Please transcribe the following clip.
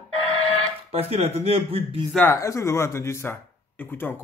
Parce qu'il a entendu un bruit bizarre. Est-ce que vous avez entendu ça? Écoutez encore.